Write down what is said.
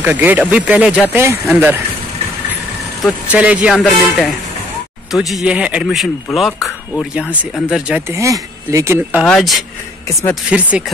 का गेट। अभी पहले जाते हैं अंदर, तो चले जी अंदर मिलते हैं। तो जी ये है एडमिशन ब्लॉक और यहाँ से अंदर जाते हैं, लेकिन आज किस्मत फिर से।